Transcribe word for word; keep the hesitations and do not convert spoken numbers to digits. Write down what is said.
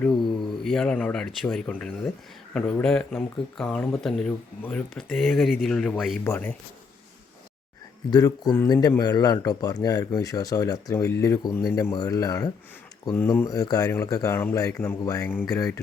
ഒരു ഇയാളാണ് അവിടെ അടിച്ചു വാരിക്കൊണ്ടിരുന്നത്. കണ്ടോ, ഇവിടെ നമുക്ക് കാണുമ്പോൾ തന്നെ ഒരു ഒരു പ്രത്യേക രീതിയിലുള്ളൊരു വൈബാണ്. ഇതൊരു കുന്നിന്റെ മുകളിലാണ് കേട്ടോ. പറഞ്ഞാൽ ആർക്കും വിശ്വാസമാവില്ല, അത്രയും വലിയൊരു കുന്നിന്റെ മുകളിലാണ്. കുന്നും കാര്യങ്ങളൊക്കെ കാണുമ്പോഴായിരിക്കും നമുക്ക് ഭയങ്കരമായിട്ട്.